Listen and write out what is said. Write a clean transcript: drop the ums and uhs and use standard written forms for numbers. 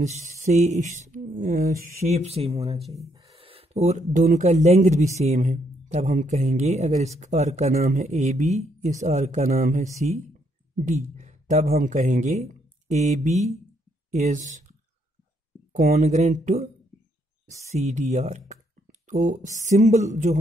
से shape same होना चाहिए और दोनों का लेंथ भी सेम है, तब हम कहेंगे अगर इस आर्क का नाम है AB, इस आर्क का नाम है CD, तब हम कहेंगे AB is congruent to CD arc। तो सिंबल जो।